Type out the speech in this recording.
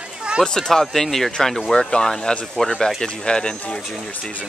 What's the top thing that you're trying to work on as a quarterback as you head into your junior season?